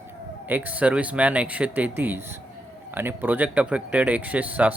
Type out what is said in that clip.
Ex serviceman 133 आणि project affected 166.